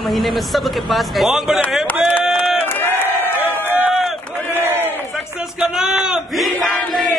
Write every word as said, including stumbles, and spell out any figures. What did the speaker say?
महीने में सबके पास। बहुत बढ़िया। सक्सेस का नाम।